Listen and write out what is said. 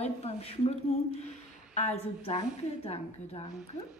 Beim Schmücken. Also danke, danke, danke.